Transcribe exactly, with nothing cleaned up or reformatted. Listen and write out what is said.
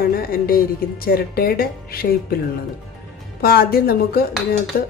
ആണ് എന്റെ ഇരിക്കുന്നത്, ചിരട്ടയുടെ ഷേപ്പിലുള്ളത്. അപ്പോൾ ആദ്യം നമുക്ക് ഇതിനകത്ത്